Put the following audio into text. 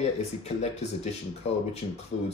Is the collector's edition code, which includes